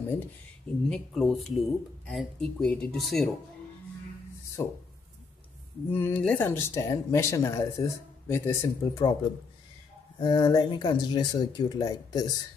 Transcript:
In a closed loop and equate it to zero. So let's understand mesh analysis with a simple problem. Let me consider a circuit like this.